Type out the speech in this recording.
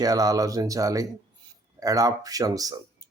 ఆలోచించాలి. అడాప్షన్స్.